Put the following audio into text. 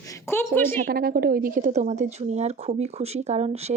খুব খুশি। ঝাঁকানাকা করে ওইদিকে তো তোমাদের জুনিয়র খুবই খুশি, কারণ সে।